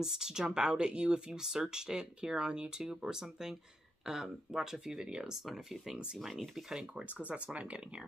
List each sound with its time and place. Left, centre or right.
0.0 s speech: centre
7.2 s speech: right